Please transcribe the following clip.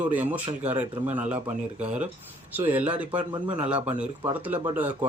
ஒரு எமோஷனல் கேரக்டருமே நல்லா பண்ணியிருக்காரு. ஸோ எல்லா டிபார்ட்மெண்ட்டுமே நல்லா பண்ணியிருக்கு படத்தில். பட்.